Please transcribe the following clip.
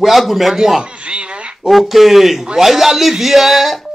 Wẹ a gu mẹ guan. Okay, wa ya live here.